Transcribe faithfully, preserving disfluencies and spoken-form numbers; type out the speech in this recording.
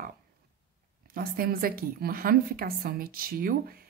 Nós temos aqui uma ramificação metil.